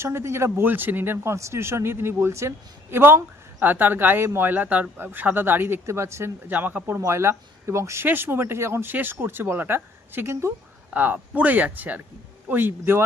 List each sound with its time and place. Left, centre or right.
0.0 s speech: right
0.7 s speech: right
5.8 s speech: right
6.5 s speech: right
7.0 s speech: right
8.0 s speech: right